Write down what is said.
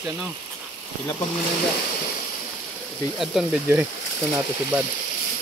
Ano? Ilapag mo na dyan. Adton video ito nato si Bad.